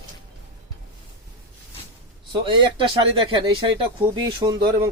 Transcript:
so এই একটা শাড়ি দেখেন, এই শাড়িটা খুবই সুন্দর এবং